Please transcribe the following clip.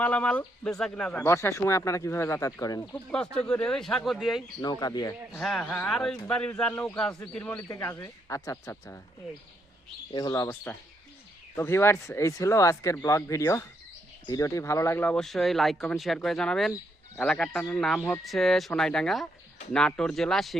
মালামাল বেচা কিনা যায়। বর্ষার সময় আপনারা কিভাবে যাতায়াত করেন? খুব কষ্ট করে ওই সাঁকো দিয়েই। নৌকা দিয়ে? হ্যাঁ হ্যাঁ, আর ওই বাড়ির যার নৌকা আছে তিরমলি থেকে আসে। আচ্ছা আচ্ছা আচ্ছা, এই হলো অবস্থা। তো ভিউয়ার্স, এই ছিল আজকের ব্লগ ভিডিও। ভিডিওটি ভালো লাগলে অবশ্যই like, comment, share করে জানাবেন। এলাকাটার নাম হচ্ছে সোনাইডাঙ্গা, নাটোর জেলা।